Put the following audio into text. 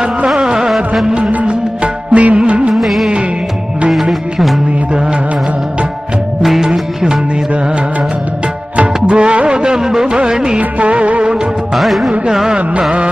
നാഥൻ നിന്നെ വിളിക്കുന്നിതാ, വിളിക്കുന്നിതാ. ഗോതമ്പ് മണി പോൽ അഴുകാൻ.